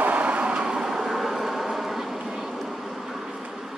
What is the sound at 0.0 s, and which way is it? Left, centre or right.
Vehicle, right.